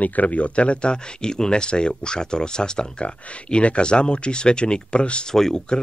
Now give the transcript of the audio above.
Krvi od teleta i unese je u šator od sastanka. I neka zamoči svećenik prst svoj u krv.